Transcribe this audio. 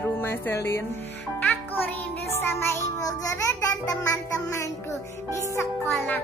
Rumah, Selin? Aku rindu sama ibu guru dan teman-temanku di sekolah.